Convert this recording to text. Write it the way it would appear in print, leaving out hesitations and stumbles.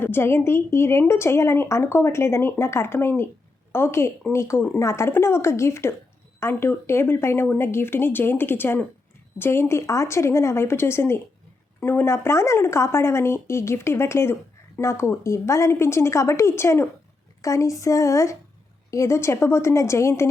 జయంతి ఈ రెండు చేయాలని అనుకోవట్లేదని నాకు అర్థమైంది. ఓకే, నీకు నా తరపున ఒక గిఫ్ట్ అంటూ టేబుల్ పైన ఉన్న గిఫ్ట్ని జయంతికి ఇచ్చాను. జయంతి ఆశ్చర్యంగా నా వైపు చూసింది. నువ్వు నా ప్రాణాలను కాపాడావని ఈ గిఫ్ట్ ఇవ్వట్లేదు, నాకు ఇవ్వాలనిపించింది కాబట్టి ఇచ్చాను. కానీ సార్, ఏదో చెప్పబోతున్న జయంతిని.